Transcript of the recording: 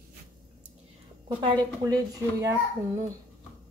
Mwen prale koule diri a pou nou.